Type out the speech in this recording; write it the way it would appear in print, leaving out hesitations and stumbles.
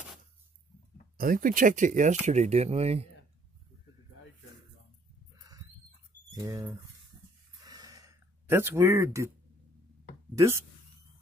I think we checked it yesterday, didn't we? Yeah. We put the battery charger on. Yeah. That's weird. This